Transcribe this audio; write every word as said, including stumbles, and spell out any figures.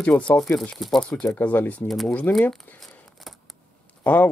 Эти вот салфеточки, по сути, оказались ненужными. А